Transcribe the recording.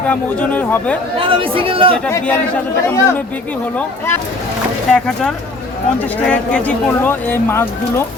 গ্রাম ওজনের হবে, যেটা 42,000 টাকা মনে বিক্রি হলো। 1050 টাকা কেজি পড়লো এই মাছগুলো।